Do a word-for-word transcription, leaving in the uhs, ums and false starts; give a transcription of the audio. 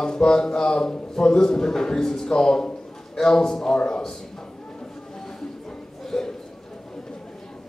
But um, for this particular piece, it's called Elves Are Us.